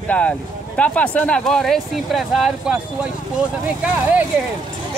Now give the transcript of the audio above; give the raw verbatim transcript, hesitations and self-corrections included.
Tá passando agora esse empresário com a sua esposa. Vem cá, ei, guerreiro.